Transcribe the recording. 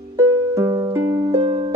(no speech)